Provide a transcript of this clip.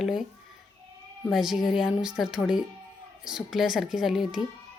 आलो आहे. भाजी घरी आणूच तर थोडी सुकल्यासारखी झाली होती.